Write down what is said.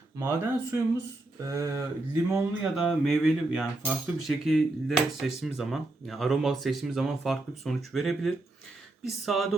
Maden suyumuz limonlu ya da meyveli, yani farklı bir şekilde seçtiğimiz zaman, yani aromalı seçtiğimiz zaman farklı bir sonuç verebilir. Biz sade